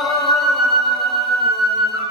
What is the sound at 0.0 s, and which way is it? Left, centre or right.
Music, centre.